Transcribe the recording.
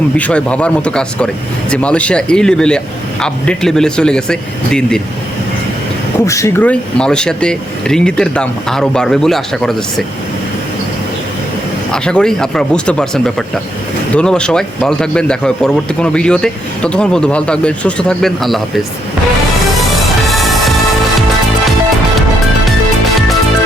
বিষয় ভাবার মতো কাজ করে যে মালয়েশিয়া এই লেভেলে আপডেট লেভেলে চলে গেছে দিন দিন। খুব শীঘ্রই মালয়েশিয়াতে রিঙ্গিতের দাম আরও বাড়বে বলে আশা করা যাচ্ছে। আশা করি আপনারা বুঝতে পারছেন ব্যাপারটা। ধন্যবাদ সবাই, ভালো থাকবেন, দেখা হবে পরবর্তী কোনো ভিডিওতে। ততক্ষণ পর্যন্ত ভালো থাকবেন, সুস্থ থাকবেন, আল্লাহ হাফেজ।